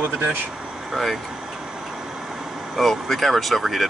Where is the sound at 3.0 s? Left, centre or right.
Centre.